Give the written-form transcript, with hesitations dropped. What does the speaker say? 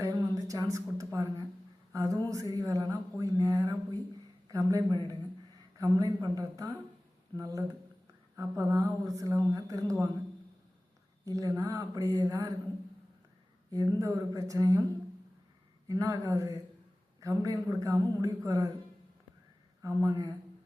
Time வந்து chance கொடுத்து பாருங்கள். அதுவும் சரி வரலன்னா போய் நேராக போய் கம்ப்ளைண்ட் பண்ணிவிடுங்க. கம்ப்ளைண்ட் பண்ணுறது தான் நல்லது. அப்போ தான் ஒரு சிலவங்க திருந்துவாங்க. இல்லைன்னா அப்படியே தான் இருக்கும். எந்த ஒரு பிரச்சனையும் என்ன ஆகாது, கம்ப்ளைண்ட் கொடுக்காம முடிவுக்கு வராது. ஆமாங்க.